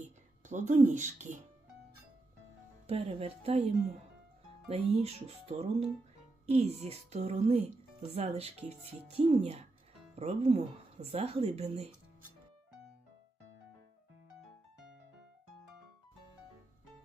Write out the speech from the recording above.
Плодоніжки. Перевертаємо на іншу сторону і зі сторони залишків цвітіння робимо заглибини.